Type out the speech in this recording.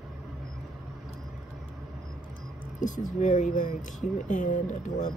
This is very, very cute and adorable.